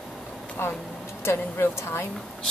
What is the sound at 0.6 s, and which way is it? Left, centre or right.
Speech, left.